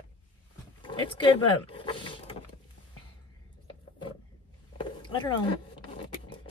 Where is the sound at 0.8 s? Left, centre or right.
Centre.